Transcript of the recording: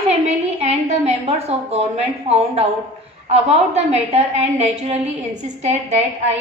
Family and the members of government found out about the matter and naturally insisted that I